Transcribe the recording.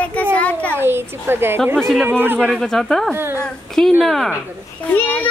तपसीले vomit गरेको छ त? किन?